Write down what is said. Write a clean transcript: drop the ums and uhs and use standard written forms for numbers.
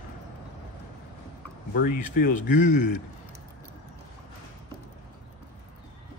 Breeze feels good.